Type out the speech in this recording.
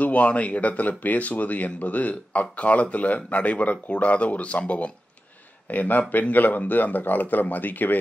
பொதுவான இடத்துல பேசுவது என்பது அக்காலத்தில் நடைபெறக்கூடாத ஒரு சம்பவம். ஏன்னா பெண்களை வந்து அந்த காலத்தில் மதிக்கவே.